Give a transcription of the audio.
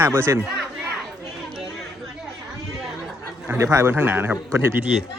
5% อ่ะเดี๋ยวพาไปเบิ่งทางหน้านะครับเพิ่นเฮ็ดพิธี